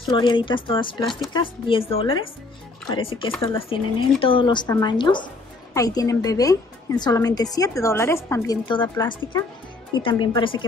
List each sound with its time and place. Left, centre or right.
0.1 s speech: centre